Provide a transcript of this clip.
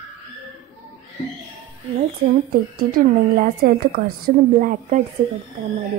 നിങ്ങൾ ചെയ്യുമ്പോൾ തെറ്റിയിട്ടുണ്ടെങ്കിൽ ആ സ്ഥലത്ത് കുറച്ചൊന്ന് ബ്ലാക്ക് അടിച്ച് കൊടുത്താൽ മതി.